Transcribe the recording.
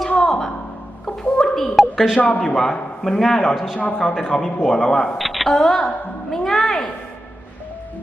ชอบอ่ะ ก็พูดดิ ก็ชอบดิวะ มันง่ายเหรอที่ชอบเขาแต่เขามีผัวแล้วอะ เออ ไม่ง่าย